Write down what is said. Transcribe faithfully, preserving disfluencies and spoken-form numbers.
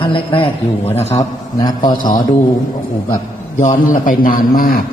ขั้นแรก ๆ อยู่นะครับนะพศดูโอ้โหแบบย้อนไปนานมาก